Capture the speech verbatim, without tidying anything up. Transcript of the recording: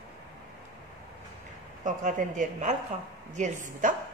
Donc غادي ندير معلقه ديال الزبدة.